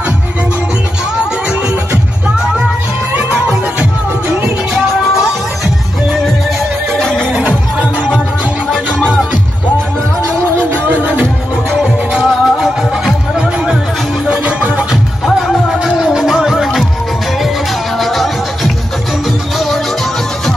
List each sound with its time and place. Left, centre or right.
3.2 s music: centre
7.0 s neigh: centre
7.2 s music: centre
10.7 s music: right
11.8 s music: centre
14.3 s music: centre
15.3 s music: centre
17.9 s music: centre